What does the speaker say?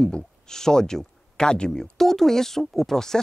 Sódio, cádmio. Tudo isso, o processo